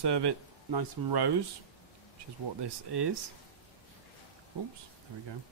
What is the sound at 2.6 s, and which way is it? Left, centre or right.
Speech, right.